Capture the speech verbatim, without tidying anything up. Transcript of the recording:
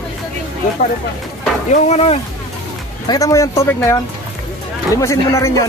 Doon pa, doon pa. Yung ano, nakita mo yung tubig na yon? Limusin mo na rin yon.